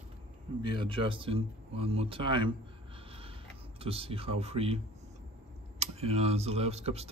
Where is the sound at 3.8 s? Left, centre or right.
Centre.